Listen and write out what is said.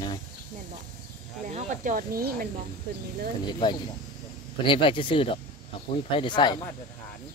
แม่นบ่ แล้วเฮาก็จอดนี้แม่นบ่ ขึ้นนี่เลย เพิ่นเฮ็ดไว้ เพิ่นเฮ็ดไว้ซื่อๆดอก หากบ่มีไผได้ใช้ มาตรฐาน